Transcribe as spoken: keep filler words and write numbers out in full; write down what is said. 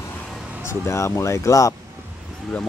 Sudah mulai gelap. Sudah.